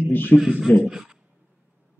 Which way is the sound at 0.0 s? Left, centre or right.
Left.